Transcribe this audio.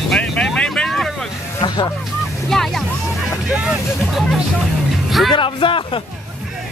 Yeah. Look at Hamza.